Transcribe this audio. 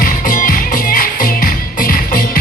(no speech)